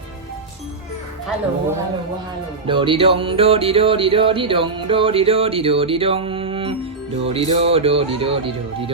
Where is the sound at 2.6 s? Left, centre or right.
Centre.